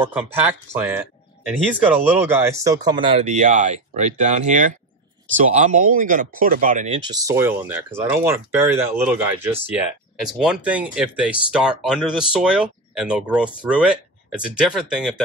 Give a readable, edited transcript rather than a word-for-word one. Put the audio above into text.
Compact plant, and he's got a little guy still coming out of the eye right down here. So I'm only going to put about an inch of soil in there because I don't want to bury that little guy just yet. It's one thing if they start under the soil and they'll grow through it. It's a different thing if